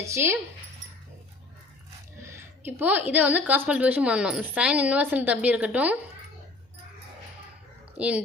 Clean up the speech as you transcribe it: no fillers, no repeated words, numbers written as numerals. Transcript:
இப்போது இதை வந்து கிராஸ் மல்டிப்ளிகேஷன் பண்ணணும். சைன் இன்வர்ஸ் அப்படி இருக்கட்டும்.